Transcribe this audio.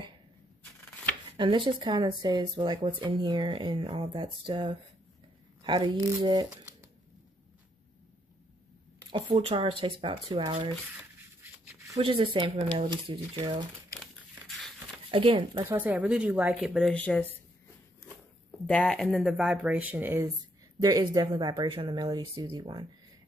And this just kind of says, well, like what's in here and all that stuff, how to use it. A full charge takes about 2 hours, which is the same for my MelodySusie drill. Again, that's why I say I really do like it, but it's just that, and then the vibration is, there is definitely vibration on the MelodySusie one.